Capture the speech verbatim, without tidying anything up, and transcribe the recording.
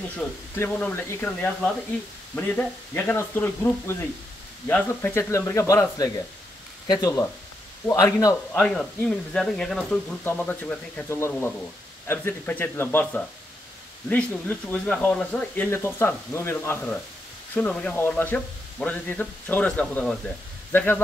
Shu telefon nomerlar ekranda yoziladi и mana yerda Yagona Stroy Group o'zi yozilib, pechat bilan birga boradi sizlarga. Котёл lar. U original, original, именно bizlarning Yagona Stroy Group tomonidan chiqayotgan котёл lar bo'ladi u. Обязательно pechat bilan borsa. Лично лучше o'zimga xabarlashsa, ellik to'qson nomerim oxiri. Shu nomerga xabarlashib, murojaat etib chiqaverasizlar, xudo xohlasa. Заказ.